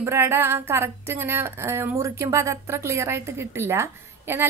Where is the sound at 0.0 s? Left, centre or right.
Centre.